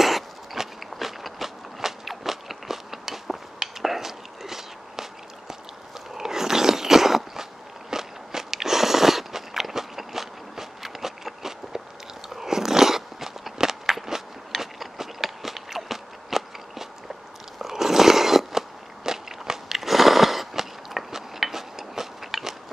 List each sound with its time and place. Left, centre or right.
0.0 s a sound: centre
0.7 s biting: centre
3.8 s walk: centre
6.1 s roar: centre
7.9 s walk: centre
12.4 s biting: centre
19.0 s a sound: centre